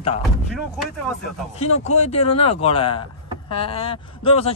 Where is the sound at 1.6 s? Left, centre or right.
Centre.